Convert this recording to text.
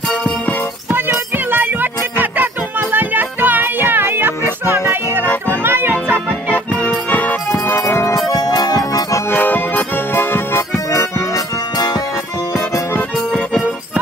Полюбила летчика, да думала, летая. Я пришла на аэродром, а ён.